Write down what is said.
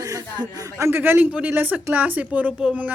Ang gagaling po nila sa klase, puro po mga